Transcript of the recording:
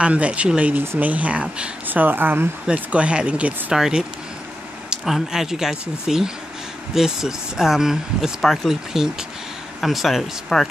That you ladies may have. So let's go ahead and get started. As you guys can see, this is a sparkly pink, I'm sorry,